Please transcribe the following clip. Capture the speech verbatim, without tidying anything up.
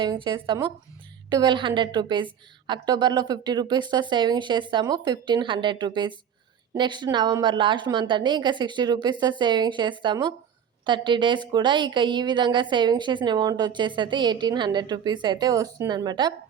Savings చేస్తాము, twelve hundred rupees. అక్టోబర్లో fifty రూపీస్తో savings చేస్తాము, fifteen hundred rupees. Next November last month అండి, ఇంకా సిక్స్టీ రూపీస్తో సేవింగ్స్ చేస్తాము, థర్టీ డేస్ కూడా. ఇక ఈ విధంగా సేవింగ్స్ చేసిన అమౌంట్ వచ్చేసి అయితే eighteen hundred rupees అయితే వస్తుందన్నమాట.